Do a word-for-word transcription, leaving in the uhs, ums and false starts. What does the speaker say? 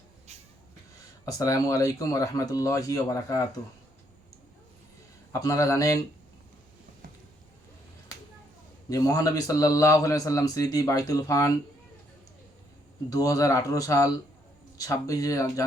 আসসালামু আলাইকুম রহমতুল্লাহি বারাকাত। আপনারা জানেন যে মহানবী সাল্লাহ সাল্লাম স্মৃতি বাইতুল ফান্ড দু হাজার আঠেরো সাল ছাব্বিশে।